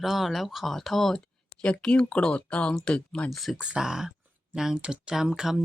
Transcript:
ร่อแล้วขอโทษ อย่ากริ้วโกรธตรองตรึกหมั่นศึกษา นางจดจำคำ